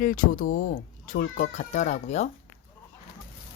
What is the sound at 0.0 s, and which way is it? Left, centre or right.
Speech, left.